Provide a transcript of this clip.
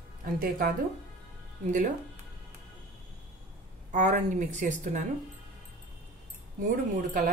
అంతేకాదు ఇందులో orange mix చేస్తున్నాను. మూడు మూడు కలర్.